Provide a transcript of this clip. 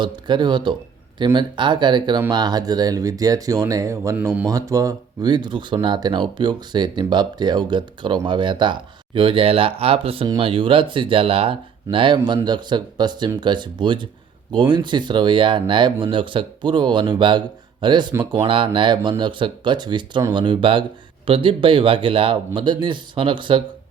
કર્યો હતો. તેમજ આ કાર્યક્રમમાં હાજર રહેલ વિદ્યાર્થીઓને વનનું મહત્વ, વિવિધ વૃક્ષોના તેના ઉપયોગ સહિતની બાબતે અવગત કરવામાં આવ્યા હતા. યોજાયેલા આ પ્રસંગમાં યુવરાજસિંહ ઝાલા, નાયબ વનરક્ષક, પશ્ચિમ કચ્છ ભુજ, ગોવિંદસિંહ સરવૈયા, નાયબ વનરક્ષક, પૂર્વ વન વિભાગ, હરેશ મકવાણા, નાયબ વનરક્ષક, કચ્છ વિસ્તરણ વન વિભાગ, પ્રદીપભાઈ વાઘેલા, મદદનીશ સંરક્ષક.